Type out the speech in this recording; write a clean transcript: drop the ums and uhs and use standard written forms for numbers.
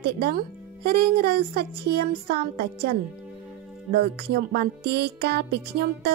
ទេដឹង រាងរៅសាច់ឈាមសមតែចិន ដោយខ្ញុំបានទាយកាលពីខ្ញុំទៅ។